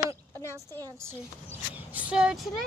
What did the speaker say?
Announce the answer. So today.